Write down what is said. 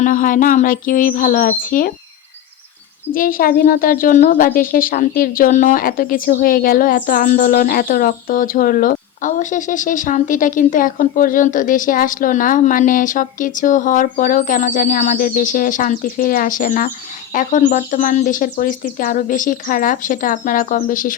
মনে হয় না আমরা কেউই ভালো আছি। যে স্বাধীনতার জন্য বা দেশের শান্তির জন্য এত কিছু হয়ে গেল, এত আন্দোলন, এত রক্ত ঝরলো, অবশেষে সেই শান্তিটা কিন্তু এখন পর্যন্ত দেশে আসলো না। মানে সব কিছু হওয়ার পরেও কেন জানি আমাদের দেশে শান্তি ফিরে আসে না। এখন বর্তমান দেশের পরিস্থিতি আরও বেশি খারাপ, সেটা আপনারা কম বেশি।